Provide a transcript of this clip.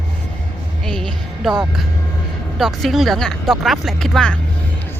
ไอ้ดอกสีเหลืองอะดอกรับแหละคิดว่า